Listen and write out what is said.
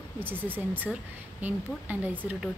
which is a sensor input, and I0 dot.